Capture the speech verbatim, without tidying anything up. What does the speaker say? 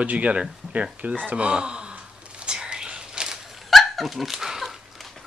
What'd you get her? Here, give this to Mama. Dirty.